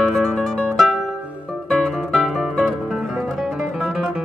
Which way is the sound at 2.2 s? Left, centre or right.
Centre.